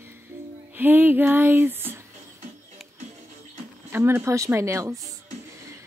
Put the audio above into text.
Hey guys, I'm gonna polish my nails.